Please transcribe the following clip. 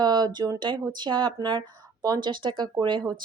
জনটাই হচ্ছে আপনার 50 টাকা করে হচ্ছে।